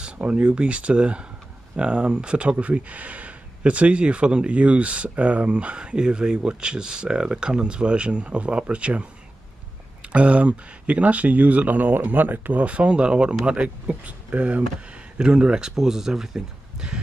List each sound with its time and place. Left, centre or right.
0.0 s speech: right
10.0 s speech: right
12.6 s speech: right